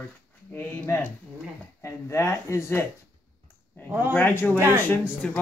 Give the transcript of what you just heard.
Amen. Amen. And that is it. And congratulations to